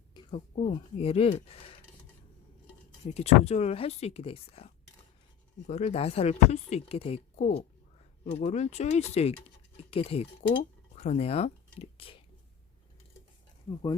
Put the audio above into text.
이렇게 갖고 얘를 이렇게 조절을 할 수 있게 돼 있어요. 이거를 나사를 풀 수 있게 돼 있고 요거를 조일 수 있게 돼 있고 그러네요. 이렇게 요거는.